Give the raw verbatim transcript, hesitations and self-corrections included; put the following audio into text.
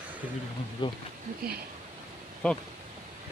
Go. Okay. Talk.